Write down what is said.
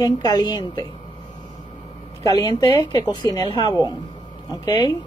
En caliente. Caliente es que cociné el jabón, ¿ok?